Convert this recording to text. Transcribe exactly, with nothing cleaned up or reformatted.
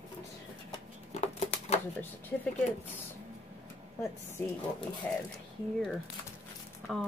Those are the certificates. Let's see what we have here.